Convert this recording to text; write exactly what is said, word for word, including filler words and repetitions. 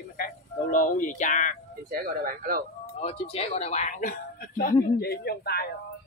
Khác. Lô lô gì cha? Chim sẻ gọi đại bàng. Alo. Ờ, chim sẻ gọi đại bàng đó. Chuyện trong tay rồi.